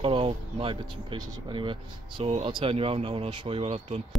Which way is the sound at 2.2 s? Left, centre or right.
Right.